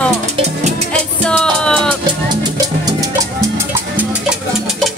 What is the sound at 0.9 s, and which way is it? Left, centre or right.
Music, centre.